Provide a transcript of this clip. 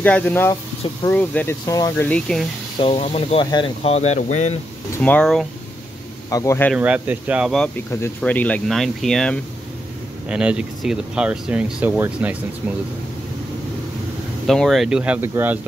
You guys enough to prove that it's no longer leaking, so I'm gonna go ahead and call that a win. Tomorrow I'll go ahead and wrap this job up because it's already like 9 p.m. and as you can see, the power steering still works nice and smooth. Don't worry, I do have the garage